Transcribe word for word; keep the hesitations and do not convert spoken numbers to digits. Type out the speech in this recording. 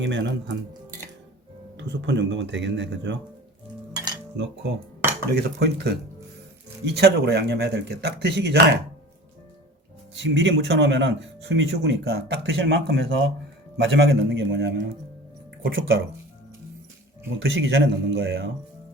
이면은 한 두 스푼 정도면 되겠네, 그죠? 넣고 여기서 포인트, 이 차적으로 양념해야 될 게 딱 드시기 전에 지금 미리 묻혀 놓으면은 숨이 죽으니까 딱 드실 만큼 해서 마지막에 넣는 게 뭐냐면 고춧가루. 이건 드시기 전에 넣는 거예요.